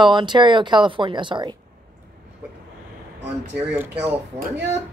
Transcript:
Ontario, California, sorry. What? Ontario, California?